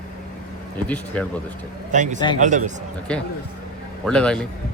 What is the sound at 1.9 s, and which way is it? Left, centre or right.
Speech, right.